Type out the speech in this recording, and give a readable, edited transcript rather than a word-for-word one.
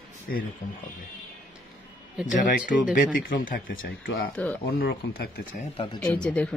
এইরকম হবে। যারা একটু ব্যতিক্রম থাকতে চায়, একটু অন্যরকম থাকতে চায়, তাদের জন্য। এই যে দেখুন।